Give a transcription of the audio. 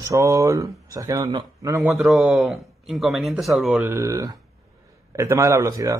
Sol. O sea, es que no lo encuentro inconveniente salvo el tema de la velocidad.